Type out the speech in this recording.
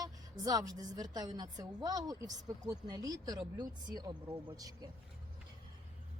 Завжди звертаю на це увагу і в спекотне літо роблю ці обробочки.